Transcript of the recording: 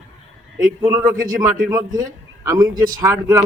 এই 15 কেজি মাটির মধ্যে আমি যে 60 গ্রাম।